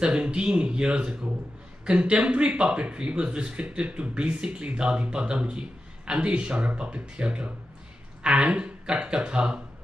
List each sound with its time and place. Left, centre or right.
0.0 s speech: centre